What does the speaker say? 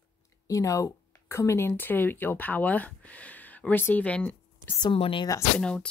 You know, coming into your power, receiving some money that's been owed.